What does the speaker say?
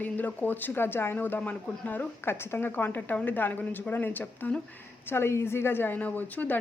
ఇందులో కోచ్గా జాయిన్ అవుదాం అనుకుంటున్నారు, ఖచ్చితంగా కాంటాక్ట్ అవ్వండి. దాని గురించి కూడా నేను చెప్తాను. చాలా ఈజీగా జాయిన్ అవ్వచ్చు.